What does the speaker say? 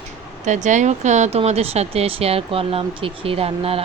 তা যাই হোক, তোমাদের সাথে শেয়ার করলাম কী কী রান্নার।